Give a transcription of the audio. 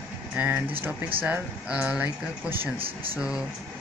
And these topics are like questions. So.